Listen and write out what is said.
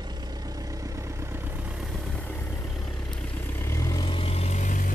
(no speech)